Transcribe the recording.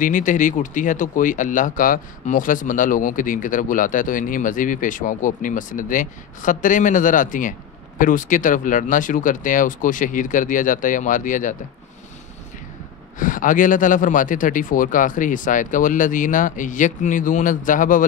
दीनी तहरीक उठती है तो कोई अल्लाह का मुखलिस बंदा लोगों के दीन की तरफ बुलाता है, तो इन्हीं मज़हबी पेशवाओं को अपनी मसनदें ख़तरे में नज़र आती हैं, फिर उसके तरफ लड़ना शुरू करते हैं, उसको शहीद कर दिया जाता है या मार दिया जाता है। आगे अल्लाह ताला फरमाते हैं 34 का आखिरी हिस्सा आयत का, वल्लज़ीना यकनिज़ून अज़-ज़हब।